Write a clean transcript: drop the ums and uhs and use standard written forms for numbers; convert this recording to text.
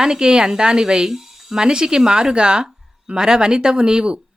అందానికే అందానివై మనిషికి మారుగా మరవనితవు నీవు.